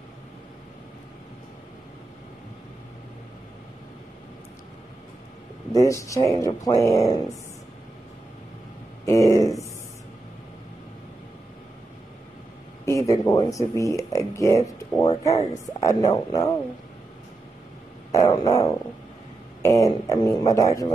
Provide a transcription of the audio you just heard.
This change of plans is either going to be a gift or a curse. I don't know. I don't know. And I mean, my doctor